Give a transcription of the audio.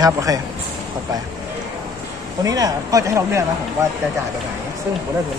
ครับโอเคกดไป ตรงนี้เนี่ยก็จะให้เราเลือกนะผมว่าจะจ่ายแบบไหน ซึ่งผมเลือก